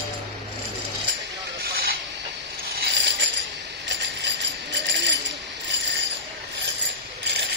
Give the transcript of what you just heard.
(no speech)